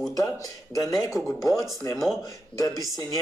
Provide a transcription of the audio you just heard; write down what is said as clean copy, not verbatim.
Puta da nekog bocnemo da bi se